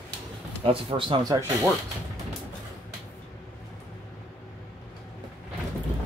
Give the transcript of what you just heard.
That's the first time it's actually worked.